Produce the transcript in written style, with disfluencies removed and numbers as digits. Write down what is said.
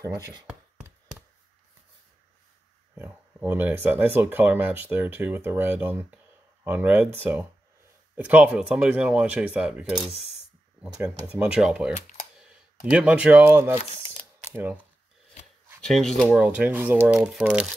Pretty much, you know, eliminates that. Nice little color match there too with the red on red. So it's Caufield. Somebody's going to want to chase that because, once again, it's a Montreal player. You get Montreal, and that's, you know, changes the world. Changes the world for